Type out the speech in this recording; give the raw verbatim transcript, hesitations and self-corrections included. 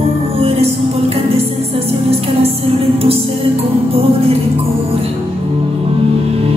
Eres un volcán de sensaciones que cada célula en tu ser compone ricura.